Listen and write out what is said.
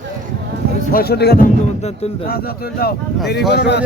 600 টাকা দাম দেবো, তুল। দেরি করো না।